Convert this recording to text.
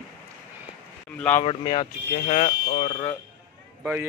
हम लावड़ में आ चुके हैं और भाई।